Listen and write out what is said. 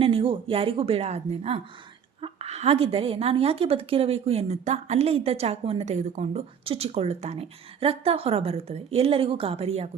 ಅಣ್ಣನಿಗೂ ಯಾರಿಗೂ ಬೇಡ ಆದ್ನೇನಾ? ಹಾಗಿದ್ದರೆ ನಾನು ಯಾಕೆ ಬದುಕಿರಬೇಕು ಎನ್ನುತ್ತಾ ಅಲ್ಲೇ ಇದ್ದ ಚಾಕುವನ್ನು ತೆಗೆದುಕೊಂಡು ಚುಚ್ಚಿಕೊಳ್ಳುತ್ತಾನೆ. ರಕ್ತ ಹೊರಬರುತ್ತದೆ. ಎಲ್ಲರಿಗೂ ಗಾಬರಿಯಾಗುತ್ತದೆ.